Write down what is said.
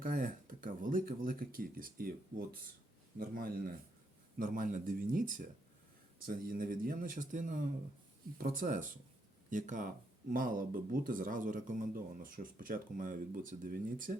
Така велика-велика кількість. І от нормальна дивініція — це є невід'ємна частина процесу, яка мала би бути зразу рекомендована, що спочатку має відбутися дивініція.